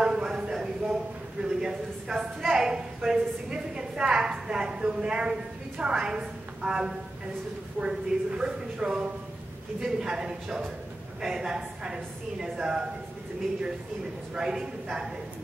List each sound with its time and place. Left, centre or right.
0.0 s a sound: centre
2.4 s a woman's voice: centre
7.8 s a woman's voice: right
8.4 s a woman's voice: centre
14.3 s a woman's voice: centre